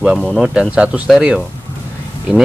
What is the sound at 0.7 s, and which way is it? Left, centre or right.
Speech, centre.